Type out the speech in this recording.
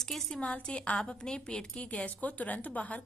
इसके इस्तेमाल से आप अपने पेट की गैस को तुरंत बाहर।